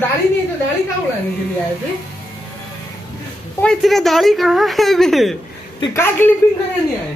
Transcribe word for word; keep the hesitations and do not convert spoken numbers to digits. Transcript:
दाढ़ी नहीं तो दाढ़ी कहाँ उड़ाने के लिए आए थे? ओए तेरा दाढ़ी कहाँ है बे? ते का क्लिपिंग कराने आए?